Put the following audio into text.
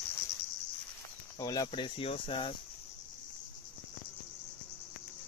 Hola, preciosas.